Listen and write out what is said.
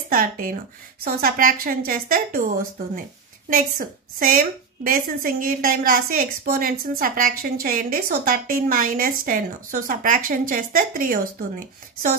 13. So subtraction చేస్తే 2 వస్తుంది. Next same బేస్ని single time రాసి ఎక్స్పోనెంట్స్ని సబ్ట్రాక్షన్ చేయండి. So 13 minus 10, so subtraction చేస్తే 3 వస్తుంది. సో